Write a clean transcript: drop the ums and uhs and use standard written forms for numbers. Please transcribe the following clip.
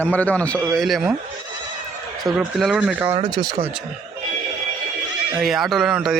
Number అయితే మనం వేయలేము. So ఇక్కడ పిల్లలు కూడా మీకు కావాలంటే చూసుకోవచ్చు. ఈ ఆటోలోనే ఉంటుంది.